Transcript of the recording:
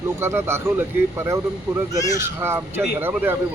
लोकांना दाखवलं की पर्यावरणपूरक गणेश हा आमच्या घरामध्ये आम्ही.